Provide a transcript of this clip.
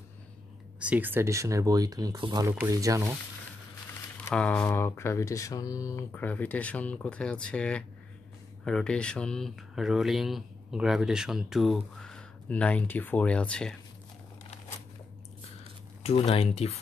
Sixth এডিশনের বই, তুমি খুব ভালো করেই জানো। গ্র্যাভিটেশন, গ্র্যাভিটেশন কোথায় আছে? Rotation, rolling, gravitation 294-এ আছে, 290।